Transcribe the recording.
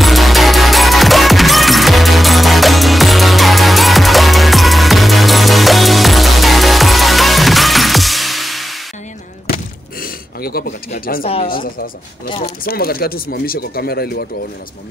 Nani anaanza? Angekuwa hapa katikati asimamishe. Anza sasa. Simama katikati usimamishe kwa kamera ili watu waone unasimamisha.